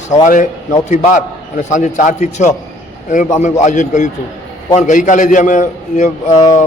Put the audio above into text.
સવારે 9થી 12 અને સાંજે 4થી 6 એ અમે આયોજન કર્યું હતું. પણ ગઈકાલે જે અમે જે